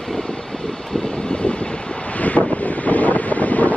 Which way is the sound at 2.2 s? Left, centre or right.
Left.